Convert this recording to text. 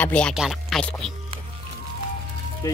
I got ice cream.